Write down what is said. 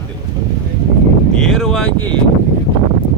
ನೇರವಾಗಿ.